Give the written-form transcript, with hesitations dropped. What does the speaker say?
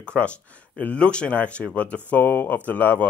Crust. It looks inactive, but the flow of the lava